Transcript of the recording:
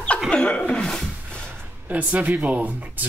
Some people just.